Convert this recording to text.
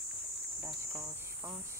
Bash, gosh, gosh.